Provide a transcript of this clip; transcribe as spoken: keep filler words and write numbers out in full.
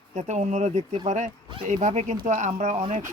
যাতে অন্যরা দেখতে পারে। তো এইভাবে কিন্তু আমরা অনেক।